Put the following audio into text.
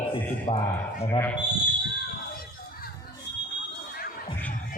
40 บาทนะครับ